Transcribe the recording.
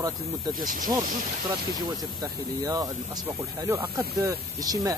المدة ديال 6 شهور، جوج خطرات كيجي وزير الداخلية الأسبق والحالي وعقد اجتماع.